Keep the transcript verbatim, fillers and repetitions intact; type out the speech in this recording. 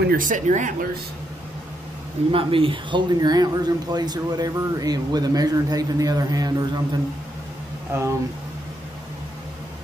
When you're setting your antlers, you might be holding your antlers in place or whatever, and with a measuring tape in the other hand or something. Um,